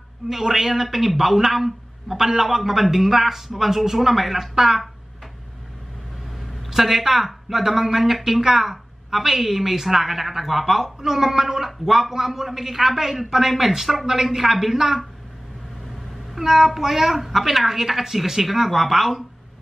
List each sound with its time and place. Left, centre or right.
0.3 s speech: centre
6.6 s speech: centre
14.0 s speech: centre
16.3 s speech: centre